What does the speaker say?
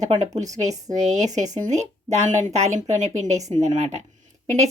చింతపండు పులుసు వేసేసింది. దానిలోని తాలింపులోనే పిండేసింది అనమాట. పిండేసి.